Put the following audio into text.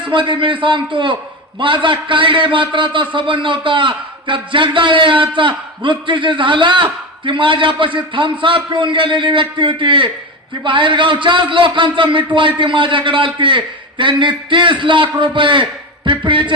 मध्ये मी सांगतो, माझा कायदे मात्राचा संबंध नव्हता. त्या जगदाळे याचा मृत्यू जे झाला, ती माझ्यापाशी थम्सअप पिऊन गेलेली व्यक्ती होती. ती बाहेरगावच्याच लोकांचा मिटवाय ती माझ्याकडे आलती. त्यांनी 30 लाख रुपये पिपरीचे.